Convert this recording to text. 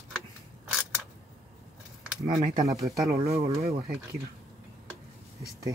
No necesitan apretarlo luego, luego, hay que ir.